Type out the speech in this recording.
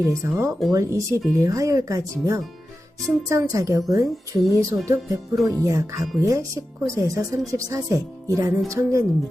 에서 5월 21일 화요일까지며 신청 자격은 중위소득 100% 이하 가구의 19세에서 34세 일하는 청년입니다.